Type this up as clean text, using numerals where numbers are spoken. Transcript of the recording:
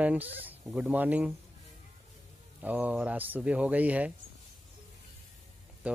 Friends, good morning. और आज सुबह हो गई है। तो।